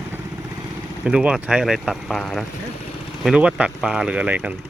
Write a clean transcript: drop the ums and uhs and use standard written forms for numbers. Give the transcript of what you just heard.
ไม่รู้ว่าใช้อะไรตักปลานะ ไม่รู้ว่าตักปลาหรืออะไรกัน